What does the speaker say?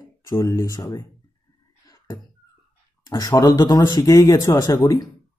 40 হবে। আর সরল তো তোমরা শিখেই গেছো আশা করি।